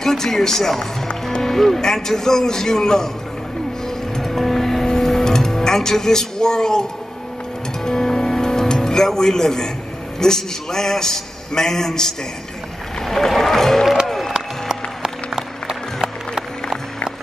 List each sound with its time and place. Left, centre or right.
0.0 s a man's voice: centre
3.8 s music: centre
10.1 s a man's voice: centre
13.0 s a sound: centre
13.4 s music: centre
14.3 s music: centre